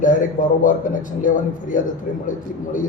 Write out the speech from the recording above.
Direct બારોબાર connection લેવાની ફરિયાદ અત્રે મળી.